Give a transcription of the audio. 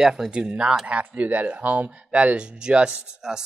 Definitely do not have to do that at home. That is just